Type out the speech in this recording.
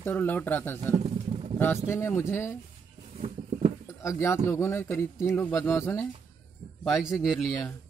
तरफ लौट रहा था सर। रास्ते में मुझे अज्ञात लोगों ने, करीब 3 लोग बदमाशों ने बाइक से घेर लिया।